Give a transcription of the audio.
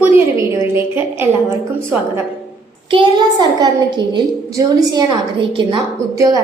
പുതിയൊരു വീഡിയോയിലേക്ക് എല്ലാവർക്കും സ്വാഗതം. കേരള സർക്കാരിന് കീഴിൽ ജോലി ചെയ്യാൻ ആഗ്രഹിക്കുന്ന.